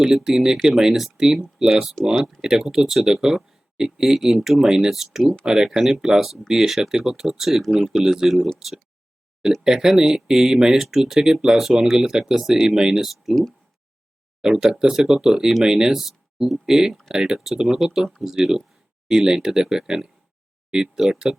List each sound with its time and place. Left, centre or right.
0.0 s speech: centre
14.4 s speech: centre